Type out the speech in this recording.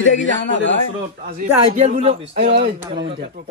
এতিয়া কি জানা ভাই? এতিয়া IPL বুলি।